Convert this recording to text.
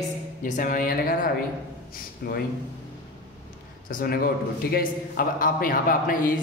जैसे मैं यहाँ लिखा था अभी गोइंग ससुने गो टू, ठीक है। अब आप यहाँ पर अपना एज।